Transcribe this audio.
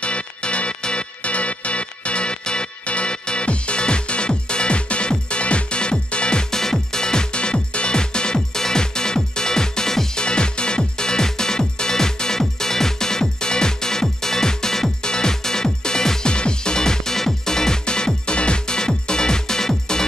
(no speech)